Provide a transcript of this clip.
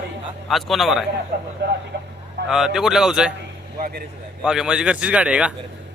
आज कोणावर आहे? ते कुठल्या गावचं आहे? वाघे. म्हणजे घरचीच गाडी आहे का?